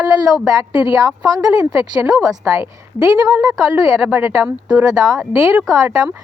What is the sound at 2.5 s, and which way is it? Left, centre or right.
Speech, right.